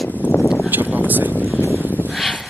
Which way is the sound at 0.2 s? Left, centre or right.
Left.